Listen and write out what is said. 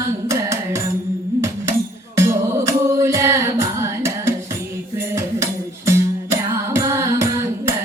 Gokula Bala Sreekrishna Rama.